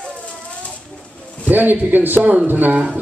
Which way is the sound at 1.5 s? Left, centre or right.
Right.